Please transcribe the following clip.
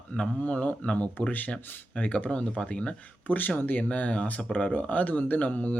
நம்மளும் நம்ம புருஷன், அதுக்கப்புறம் வந்து பார்த்திங்கன்னா புருஷன் வந்து என்ன ஆசைப்படுறாரோ அது வந்து நம்ம.